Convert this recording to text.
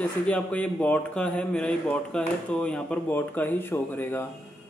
जैसे कि आपका ये बॉट का है, मेरा ये बॉट का है, तो यहाँ पर बॉट का ही शो करेगा।